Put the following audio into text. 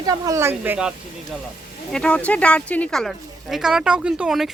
এটা ভালো লাগবে। এটা হচ্ছে দারচিনি কালার। এই কালারটাও কিন্তু অনেক।